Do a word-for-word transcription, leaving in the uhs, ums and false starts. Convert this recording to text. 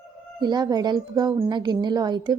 ఇలా వెడల్పుగా ఉన్న గిన్నెలో అయితే.